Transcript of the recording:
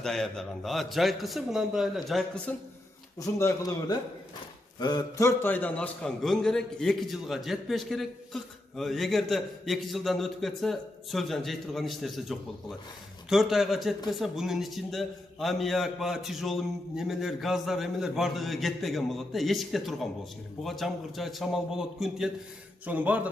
Даярдаганда, а жайкысы мынандай эле, жайкысын ушундай кылып эле 4 айдан ашкан көң керек, 2 жылга жетпеш керек кык. Эгерде 2 жылдан өтүп кетсе, сөлжан жей турган эч нерсе жок болуп калат. 4 айга жетпесе, бунун ичинде аммиак, баягы тяжелый немелер, газдар, эмелер баардыгы кетпеген болот да, эшикте турган болуш керек. Буга жамгыр жаайт, шамал болот, күн тиет, ошонун баардыгы.